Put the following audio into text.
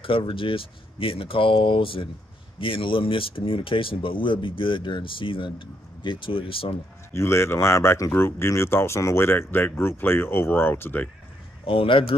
Coverages, getting the calls, and getting a little miscommunication, but we'll be good during the season and get to it this summer. You led the linebacking group. Give me your thoughts on the way that that group played overall today. On that group.